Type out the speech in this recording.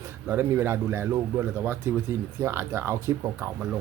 เราได้มีเวลาดูแลลูกด้วยแต่ว่าทีวีหนีเที่ยวอาจจะเอาคลิปเก่าๆมาลง